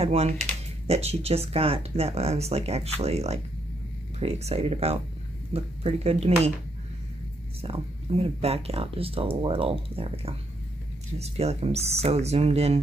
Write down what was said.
Had one that she just got that I was like actually like pretty excited about. Looked pretty good to me. So I'm gonna back out just a little. There we go. I just feel like I'm so zoomed in.